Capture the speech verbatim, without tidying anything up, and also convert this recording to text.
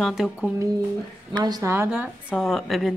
Ontem eu comi mais nada, só bebendo.